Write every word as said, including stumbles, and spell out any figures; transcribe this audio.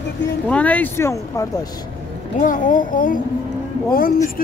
Buna ne istiyorsun kardeş? Buna on, on, on üstü.